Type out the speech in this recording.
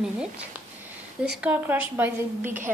Minute. This car crashed by the big.